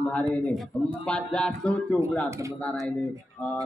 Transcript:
Hari ini 14-17 sementara ini.